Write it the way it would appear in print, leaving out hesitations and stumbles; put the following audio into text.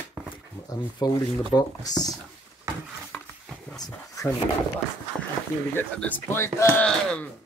I'm unfolding the box. Got some I nearly get to this point. And